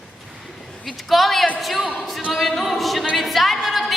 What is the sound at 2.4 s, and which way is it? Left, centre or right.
A capella, centre.